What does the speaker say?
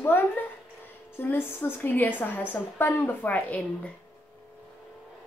One. So let's quickly have some fun before I end.